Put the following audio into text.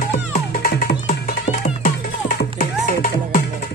एक से एक कलाकार।